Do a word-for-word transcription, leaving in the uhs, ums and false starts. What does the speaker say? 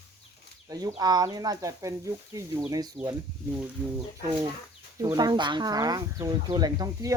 แต่ยุคอานี่น่าจะเป็นยุคที่อยู่ในสวนอยู่อยู่โชว์โชว์ในปางช้างโชว์โชว์แหล่งท่องเที่ยว